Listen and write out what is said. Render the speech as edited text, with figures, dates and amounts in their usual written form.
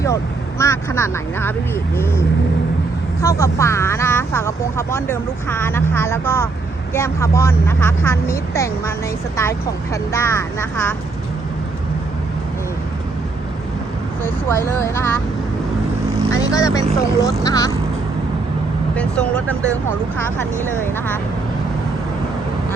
โยชน์มากขนาดไหนนะคะพี่ๆนี่ เข้ากับฝานะคะฝากระโปรงคาร์บอนเดิมลูกค้านะคะ แล้วก็แก้มคาร์บอนนะคะคันนี้แต่งมาในสไตล์ของแพนด้านะคะ นี่ สวยๆเลยนะคะ อันนี้ก็จะเป็นทรงรถนะคะ เป็นทรงรถเดิมๆของลูกค้าคันนี้เลยนะคะ